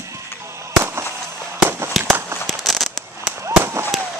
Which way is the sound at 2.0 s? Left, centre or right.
Centre.